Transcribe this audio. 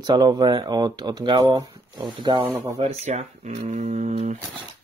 Calowe od Gao. Od Gao nowa wersja.